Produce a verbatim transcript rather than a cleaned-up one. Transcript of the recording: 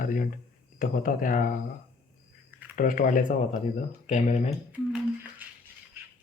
Urgent तिथं होता, त्या ट्रस्टवाल्याचा होता तिथं कॅमेरामॅन. हम्म.